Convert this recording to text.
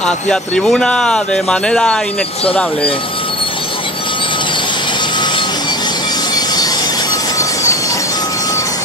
Hacia tribuna de manera inexorable.